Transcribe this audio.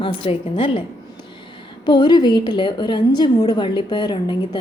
ആശ്രയിക്കുന്നത് അല്ലേ? അപ്പോൾ ഒരു വീട്ടിൽ ഒരു 5 മൂട് വള്ളിപ്പയറുണ്ടെങ്കിൽ.